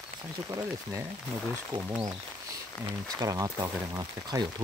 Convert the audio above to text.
最初からですね、信吉公も、力があったわけでもなくて、甲斐を取